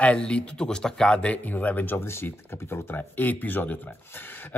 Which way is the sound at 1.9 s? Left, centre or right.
Left.